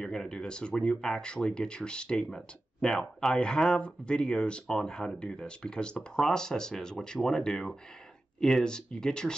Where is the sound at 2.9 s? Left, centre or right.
Centre.